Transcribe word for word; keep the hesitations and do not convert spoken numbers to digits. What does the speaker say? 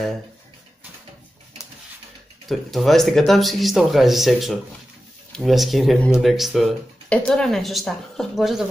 Το, το βάζεις στην κατάψυξη ή το βγάζεις έξω; Μιας και είναι μείον έξι τώρα. Ε, τώρα ναι, σωστά. Μπορείς να το.